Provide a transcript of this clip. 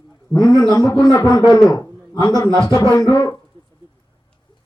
నిన్ను నమ్ముకున్నటువంటి వాళ్ళు అందరూ నష్టపోయిండ్రు.